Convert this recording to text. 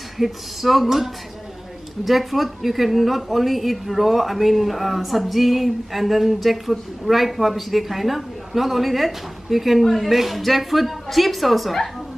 It's so good. Jackfruit, you can not only eat raw, I mean sabji, and then jackfruit ripe hua piche te khai na. Not only that, you can make jackfruit chips also.